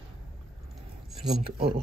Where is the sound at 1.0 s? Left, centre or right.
Centre.